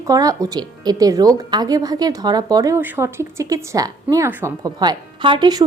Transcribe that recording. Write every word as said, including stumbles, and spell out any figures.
করা উচিত। এতে রোগ আগেভাগে ধরা পড়ে ও সঠিক চিকিৎসা নেওয়া সম্ভব হয়। হার্টের।